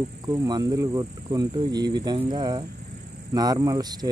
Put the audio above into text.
మందులు కొట్టుకుంటూ ఈ విధంగా నార్మల్.